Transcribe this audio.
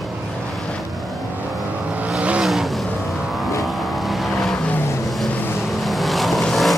(no speech)